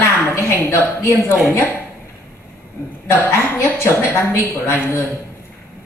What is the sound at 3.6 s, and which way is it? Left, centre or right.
Speech, left.